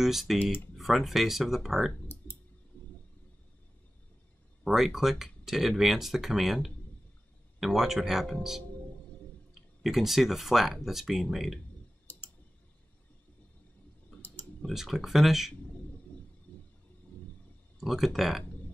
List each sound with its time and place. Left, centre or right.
0.0 s speech: centre
4.6 s speech: centre
14.7 s speech: centre
16.5 s a sound: left
17.7 s speech: centre